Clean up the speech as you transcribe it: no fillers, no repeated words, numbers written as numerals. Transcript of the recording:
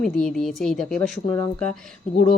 আমি দিয়ে দিয়েছি। এই দেখো, এবার শুকনো লঙ্কা গুঁড়ো।